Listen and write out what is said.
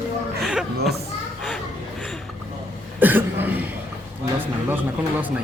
Loss. Loss না, loss না, কোনো লস নাই।